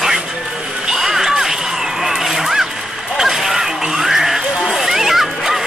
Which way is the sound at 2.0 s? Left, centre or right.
Centre.